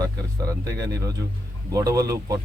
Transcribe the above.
సహకరిస్తారు. అంతేగాని ఈరోజు గొడవలు,